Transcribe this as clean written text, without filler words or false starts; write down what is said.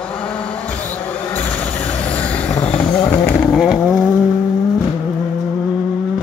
(no speech)